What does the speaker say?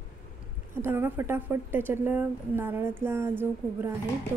आता बघा फटाफट त्याच्यातला नारळातला जो खोबरा आहे तो.